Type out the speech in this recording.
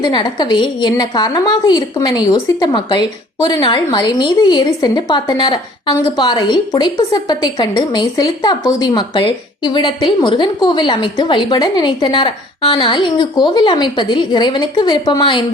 இது நடக்கவே என்ன காரணமாக இருக்கும் என யோசித்த மக்கள் ஒரு நாள் மலை மீது ஏறி சென்று பார்த்தனர். அங்கு பாறையில் புடைப்பு சிற்பத்தை கண்டு மெய் செலுத்த அப்பகுதி மக்கள் இவ்விடத்தில் முருகன் கோவில் அமைத்து வழிபட நினைத்தனர். ஆனால் இங்கு கோவில் அமைப்பதில் இறைவனுக்கு விருப்பமா?